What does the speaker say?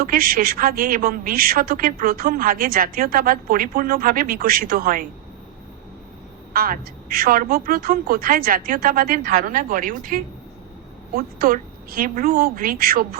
শতকের শেষভাগে এবং 20 শতকের প্রথম ভাগে জাতীয়তাবাদ পরিপূর্ণভাবে বিকশিত হয়। ৮. সর্বপ্রথম কোথায় জাতীয়তাবাদের ধারণা গড়ে ওঠে? উত্তর, হিব্রু ও গ্রিক সভ্যতায়।